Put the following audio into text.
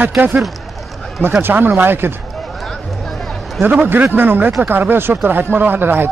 كافر ما كانش عاملوا معايا كده. يا دوبك جريت منهم، لقيت لك عربية شرطه راحت مرة واحدة راحت.